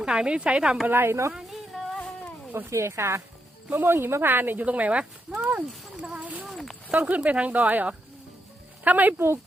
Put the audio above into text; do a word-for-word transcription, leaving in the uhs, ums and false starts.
ทางนี้ใช้ทำอะไรเนาะ มานี่เลย โอเคค่ะมะม่วงหิมพานต์เนี่ยอยู่ตรงไหนวะ นู่นขึ้นดอยนู่น ต้องขึ้นไปทางดอยเหรอทำไมปลูก